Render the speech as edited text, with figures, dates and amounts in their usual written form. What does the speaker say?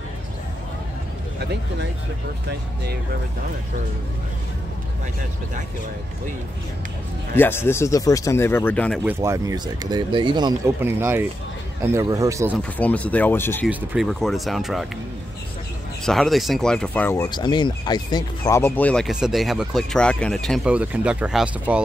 I think tonight's the first night they've ever done it for Nighttime Spectacular, I believe. Yes, this is the first time they've ever done it with live music. They even on opening night and their rehearsals and performances, they always just use the pre-recorded soundtrack. So how do they sync live to fireworks? I mean, I think probably, like I said, they have a click track and a tempo the conductor has to follow.